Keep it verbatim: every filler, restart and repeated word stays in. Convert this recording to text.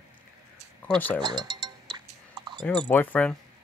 Of course I will. You have a boyfriend?